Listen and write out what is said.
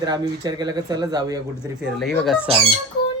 तर आम्ही विचार केला की चला जाऊया कुठेतरी फिरायला. ही बघा सान.